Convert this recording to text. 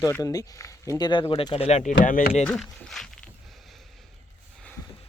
తోటి ఉంది. ఇంటీరియర్ కూడా ఇక్కడ ఎలాంటి డ్యామేజ్ లేదు.